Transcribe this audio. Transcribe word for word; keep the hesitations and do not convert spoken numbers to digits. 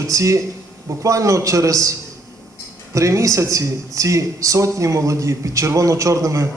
Ці буквально через три місяці ці сотні молоді під червоно-чорними.